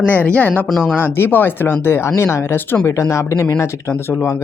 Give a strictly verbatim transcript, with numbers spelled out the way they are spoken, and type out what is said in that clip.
உடனே ரியா என்ன பண்ணுவாங்கன்னா, தீபா வாய்ஸில் வந்து அண்ணி நான் ரெஸ்ட் ரூம் போயிட்டு வந்தேன் அப்படின்னு மீனாட்சி கிட்ட வந்து சொல்லுவாங்க.